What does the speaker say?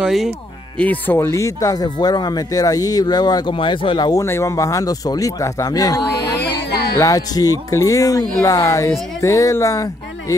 Ahí y solitas se fueron a meter allí. Luego como a eso de la una iban bajando solitas también. La Chiclín, la Estela.